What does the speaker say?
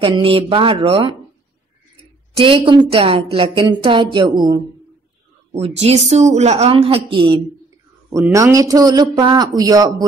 Kane baroh? Te kumta ki la kyntait ïa u. U Jisu u la ong ha ki, U nongïathuhlypa u ïoh.